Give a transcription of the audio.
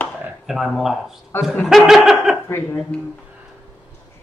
And I'm last. I was gonna three, right?